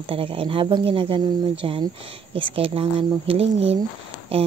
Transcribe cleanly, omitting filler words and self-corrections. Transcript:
Talaga. And habang ginaganon mo dyan, is kailangan mong hilingin. And